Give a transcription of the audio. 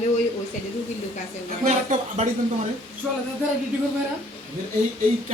ওই সাইডে রুগীর লোক আছে। আপনি আরেকটা বাড়ি দেন তোমারে। চলে তারা ডিউটি করবে এরা। এই।